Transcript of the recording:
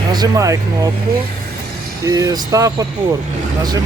Нажимай кнопку і став подпорку. Нажимай.